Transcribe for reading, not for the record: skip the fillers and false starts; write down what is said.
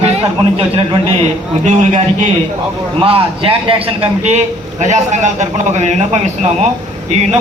తరపు నుంచి వచ్చినటువంటి ఉద్యోగులు గారికి మా joint action committee ప్రజా సంఘాల తరపున ఒక విన్నపం ఇస్తున్నాము. ఈ విన్నపం.